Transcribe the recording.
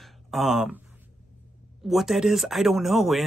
What that is, I don't know.